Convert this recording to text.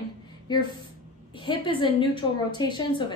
Your hip is in neutral rotation, so if